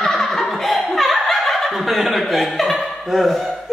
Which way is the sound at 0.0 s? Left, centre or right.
Centre.